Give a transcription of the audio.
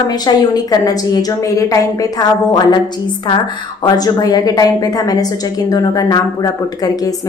हमेशा यूनिक करना चाहिए। जो मेरे टाइम पे था वो अलग चीज़ था और जो भैया के टाइम पे था मैंने सोचा कि इन दोनों का नाम पूरा पुट करके इसमें।